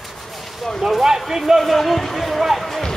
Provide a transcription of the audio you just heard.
No, right thing, no, no, you did the right thing.